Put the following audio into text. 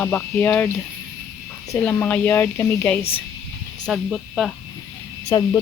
Backyard. Sila mga yard kami, guys. Sagbot pa. Sagbot.